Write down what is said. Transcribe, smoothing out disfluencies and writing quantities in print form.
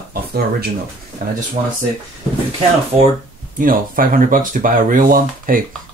Of the original. And I just want to say, if you can't afford, 500 bucks to buy a real one, hey,